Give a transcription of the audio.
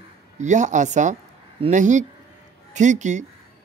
यह आशा नहीं थी कि।